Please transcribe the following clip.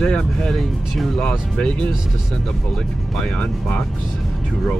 Today I'm heading to Las Vegas to send a Balikbayan box to